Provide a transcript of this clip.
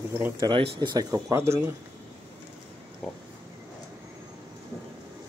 Os laterais, esse aqui é o quadro, né? Ó.